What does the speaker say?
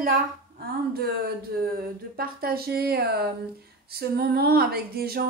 Là, hein, de partager ce moment avec des gens.